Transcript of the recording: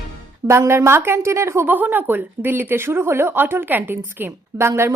বাংলার মা ক্যান্টিনের হুবহু নকল, দিল্লিতে শুরু হলো অটল ক্যান্টিন স্কিম। বাংলার।